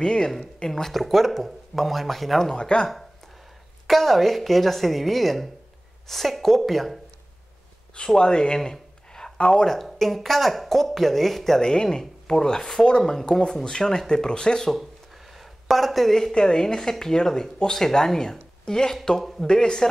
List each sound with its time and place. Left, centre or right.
0.0 s speech: left
0.7 s a woman's voice: centre
2.5 s speech: left
3.8 s a woman's voice: centre
8.2 s speech: left
9.1 s a sound: centre
9.7 s speech: centre
11.6 s speech: left
13.2 s speech: left
15.3 s a sound: centre
16.3 s speech: left
19.4 s speech: left